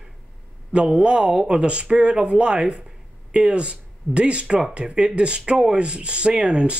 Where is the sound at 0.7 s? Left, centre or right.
Right.